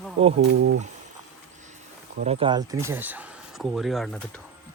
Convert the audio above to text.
ഓഹോ, കുറേ കാലത്തിന് ശേഷം കോരി കാണുന്നത് കേട്ടോ.